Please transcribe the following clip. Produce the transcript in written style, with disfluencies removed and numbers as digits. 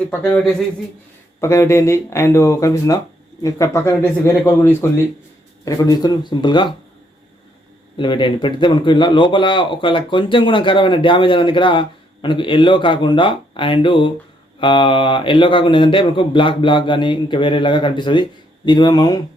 పక్కన పెట్టేసి పక్కన పెట్టేయండి. అండ్ కనిపిస్తుందా? ఇక్కడ పక్కన పెట్టేసి వేరే కోడ్ కూడా తీసుకోండి. వేరే కోడ్ తీసుకొని సింపుల్గా ఇలా పెట్టేయండి. పెడితే మనకు ఇలా లోపల ఒకవేళ కొంచెం కూడా ఖరాబ్ అయిన డ్యామేజ్ అనేది ఇక్కడ మనకు ఎల్లో కాకుండా అండ్ ఎల్లో కాకుండా ఏంటంటే మనకు బ్లాక్ బ్లాక్ కానీ ఇంకా వేరేలాగా కనిపిస్తుంది. దీని మీద మనం.